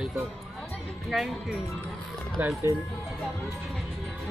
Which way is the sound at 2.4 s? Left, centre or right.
Right.